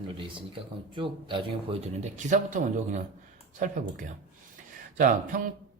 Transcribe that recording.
돼 있으니까 그건 쭉 나중에 보여드리는데 기사부터 먼저 그냥 살펴볼게요. 자,